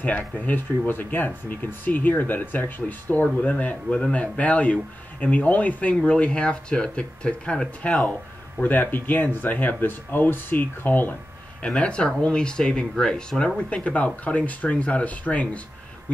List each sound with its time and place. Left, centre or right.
0.5 s speech: left
11.6 s speech: centre
13.8 s speech: left